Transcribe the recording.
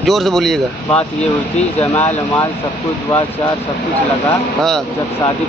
जोर से बोलिएगा। बात ये हुई थी, जयमाल अमाल सब कुछ, द्वार चार सब कुछ लगा। हाँ। जब शादी।